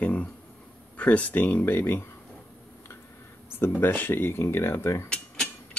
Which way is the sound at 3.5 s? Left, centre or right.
Left.